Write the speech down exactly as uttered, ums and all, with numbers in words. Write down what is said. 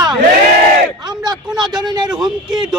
আমরা কোনো ধরনের হুমকি।